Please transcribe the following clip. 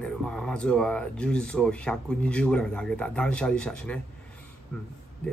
まあ、まずは柔術を120ぐらいまで上げた。断捨離したしね。うん。で、